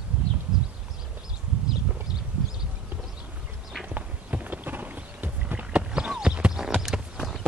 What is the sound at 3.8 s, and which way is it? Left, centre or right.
Clip-clop, right.